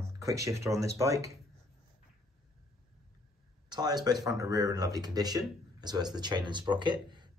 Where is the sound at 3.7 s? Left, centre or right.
Centre.